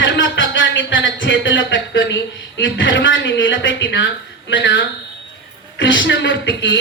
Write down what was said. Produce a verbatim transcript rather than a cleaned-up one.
ధర్మ పగ్గాన్ని తన చేతిలో పట్టుకొని ఈ ధర్మాన్ని నిలబెట్టిన మన కృష్ణమూర్తికి.